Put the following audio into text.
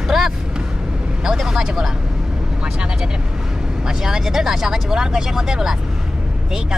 Praf! Dar uite cum face volanul. Mașina merge drept. Mașina merge drept, dar așa face volanul, că așa e modelul ăsta. Știi? Ca